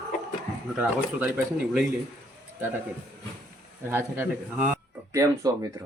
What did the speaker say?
નકર આ વસ્તુ તારી પાસે ને એવું લઈ લે. ટાટા કે હાથે ટાટા કે હા. તો કેમ છો મિત્રો?